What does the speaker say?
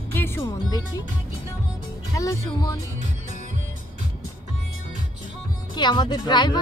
কে সুমন দেখি? হ্যালো সুমন, কি আমাদের ড্রাইভার?